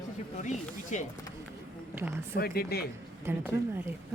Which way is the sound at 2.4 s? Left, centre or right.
Left.